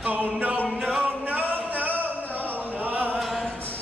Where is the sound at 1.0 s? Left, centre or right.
Right.